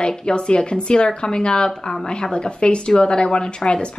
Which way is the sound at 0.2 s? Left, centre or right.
Left.